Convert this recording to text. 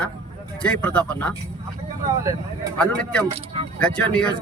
జై ప్రతాపన్న. అనునిత్యం గజ్వేల్ నియోజక.